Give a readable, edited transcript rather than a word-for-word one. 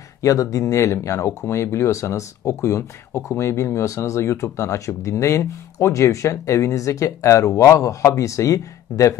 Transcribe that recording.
Ya da dinleyelim. Yani okumayı biliyorsanız okuyun. Okumayı bilmiyorsanız da YouTube'dan açıp dinleyin. O cevşen evinizdeki ervah-ı habiseyi def